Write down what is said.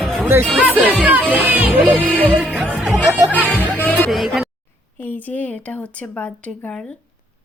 এই যে এটা হচ্ছে বার্থডে গার্ল।